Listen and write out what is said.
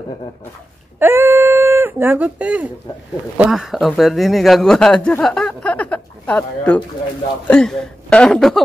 Nyangkut nih. Wah, Om Ferdi ini ganggu aja. Aduh. Aduh.